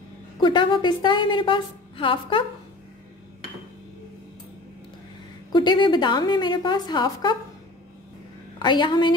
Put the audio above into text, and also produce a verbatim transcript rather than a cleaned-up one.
कुटा हुआ पिस्ता है मेरे पास हाफ कप, कुटे हुए बादाम है मेरे पास हाफ कप, और यहाँ मैंने।